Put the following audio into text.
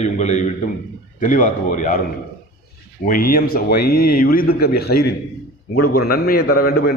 உங்களை விட்டும் தெளிவாக்குபவர் யாரும் இல்லை. யுரிதுக்க பி ஹைரின், உங்களுக்கு ஒரு நன்மையை தர வேண்டும்.